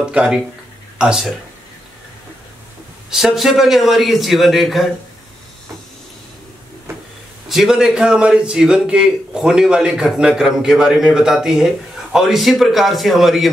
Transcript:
चमत्कारिक असर। सबसे पहले हमारी ये जीवन रेखा है। जीवन रेखा हमारे जीवन के होने वाले घटनाक्रम के बारे में बताती है और इसी प्रकार से हमारी ये।